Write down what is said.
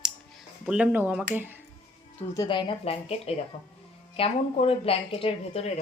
বললাম না ও আমাকে তুলতে দেয় না ব্ল্যাঙ্কেট। এই দেখো কেমন করে ব্ল্যাঙ্কেটের ভেতরে।